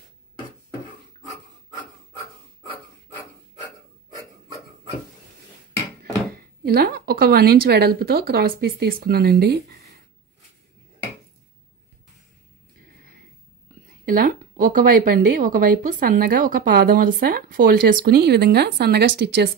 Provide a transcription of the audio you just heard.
ఇలా ఒక 1 ఇంచ్ వెడల్పుతో క్రాస్ పీస్ తీసుకున్నానండి. ఇలా ఒకవైపు అండి, ఒకవైపు సన్నగా ఒక పాదం వరుస ఫోల్డ్ చేసుకుని ఈ విధంగా సన్నగా స్టిచ్ చేసుకో.